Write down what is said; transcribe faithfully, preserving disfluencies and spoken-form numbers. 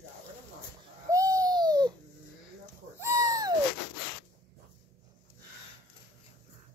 Got rid of my crap. Mm-hmm, of course.